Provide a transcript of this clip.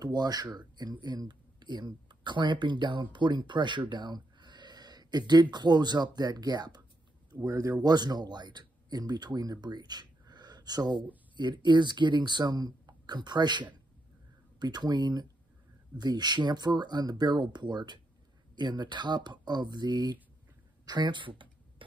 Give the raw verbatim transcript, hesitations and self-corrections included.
Washer in, in, in clamping down, putting pressure down, it did close up that gap where there was no light in between the breech. So it is getting some compression between the chamfer on the barrel port and the top of the transfer.